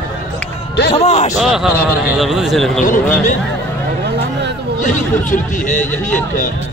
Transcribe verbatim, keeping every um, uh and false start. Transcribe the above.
शाबाश। हाँ हाँ हाँ, जबरदस्त। दोनों टीमें, यही खूबसूरती है, यही एक।